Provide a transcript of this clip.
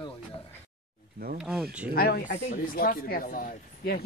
No? Oh, geez. I think he's lucky to be alive. Yeah.